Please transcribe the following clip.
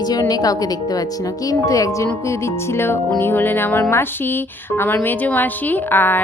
জন্যে কাউকে দেখতে পাচ্ছি না, কিন্তু একজন উঁকি দিচ্ছিল, উনি হলেন আমার মাসি, আমার মেজো মাসি। আর